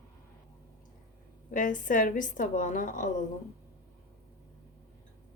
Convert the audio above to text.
Ve servis tabağına alalım.